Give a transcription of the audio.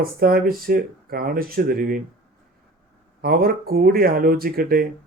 പ്രസ്താവിച്ച് കാണിച്ചു തരുവിൻ. അവർ കൂടി ആലോചിക്കട്ടെ.